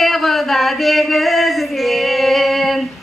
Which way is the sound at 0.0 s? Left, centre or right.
Centre.